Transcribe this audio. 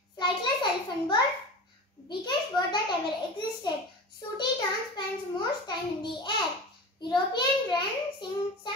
Flightless elephant bird, biggest bird that ever existed. Sooty tern spends most time in the air. European wren sings.